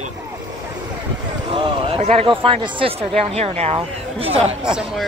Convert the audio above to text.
I gotta go find his sister down here now. Somewhere.